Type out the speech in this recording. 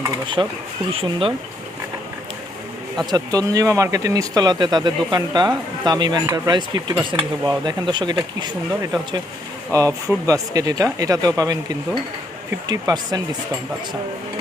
দর্শক, খুবই সুন্দর। আচ্ছা, তঞ্জিমা মার্কেটের নিচতলাতে তাদের দোকানটা, তামিম এন্টারপ্রাইজ, 50% ওয়াও, দেখেন দর্শক এটা কি সুন্দর। এটা হচ্ছে ফ্রুট বাস্কেট, এটাতেও পাবেন কিন্তু 50% ডিসকাউন্ট। আচ্ছা।